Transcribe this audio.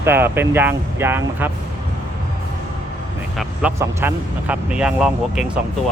แต่เป็นยางนะครับ นี่ครับล็อก2ชั้นนะครับมียางรองหัวเก๋ง2ตัว